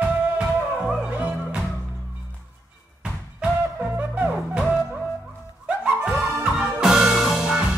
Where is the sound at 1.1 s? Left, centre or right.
Centre.